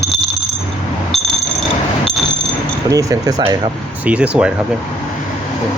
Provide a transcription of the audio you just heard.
ตัวนี้เสียงใสๆครับ สีสวยๆนะครับเนี่ย